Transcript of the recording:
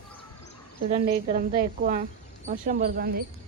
చూడండి, ఇక్కడంతా ఎక్కువ వర్షం పడుతుంది.